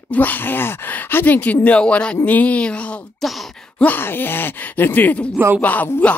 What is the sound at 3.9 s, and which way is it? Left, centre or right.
Speech, left.